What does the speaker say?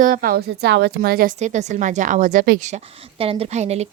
पावसाचा आवाज तुम्हाला जास्त येत असेल माझ्या आवाजापेक्षा. त्यानंतर फायनली.